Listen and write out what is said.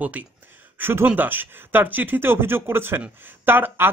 সুধন দাস তার চিঠিতে অভিযোগ করেছেন, তার